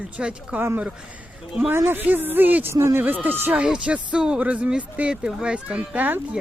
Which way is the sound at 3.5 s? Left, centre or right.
Right.